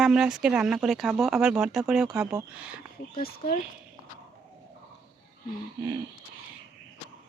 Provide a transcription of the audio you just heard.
আমরা আজকে রান্না করে খাবো, আবার ভর্তা করেও খাবো। ফোকাস কর। হুম।